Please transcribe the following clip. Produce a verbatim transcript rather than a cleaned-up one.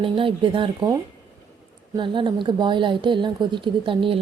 பண்ணிங்கன்னா இப்படி தான் இருக்கும். நல்லா நமக்கு பாயில் ஆகிட்டு எல்லாம் கொதிக்குது தண்ணி.